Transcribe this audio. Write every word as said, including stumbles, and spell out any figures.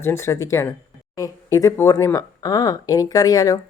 അർജുൻ ശ്രദ്ധിക്കുകയാണ്. ഇത് പൂർണിമ. ആ, എനിക്കറിയാലോ.